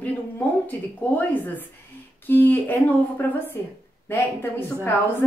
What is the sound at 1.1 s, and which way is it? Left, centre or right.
Speech, left.